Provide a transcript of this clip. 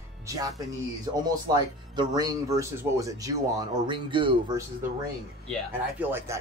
Japanese, almost like The Ring versus, what was it, Ju-on, or Ringu versus The Ring. Yeah. And I feel like that